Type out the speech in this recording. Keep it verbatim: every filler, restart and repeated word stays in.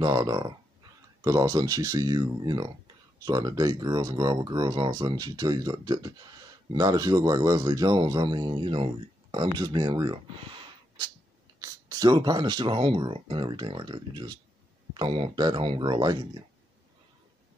No, no. Because all of a sudden she see you, you know, starting to date girls and go out with girls, and all of a sudden she tell you, not if she look like Leslie Jones. I mean, you know, I'm just being real. Still the partner, still the homegirl and everything like that. You just don't want that homegirl liking you.